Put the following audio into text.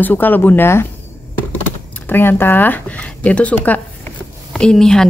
Suka loh Bunda. Ternyata dia tuh suka ini.